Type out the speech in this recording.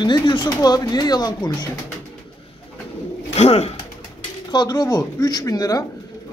Ne diyorsa bu abi, niye yalan konuşuyor? Kadro bu. 3000 lira.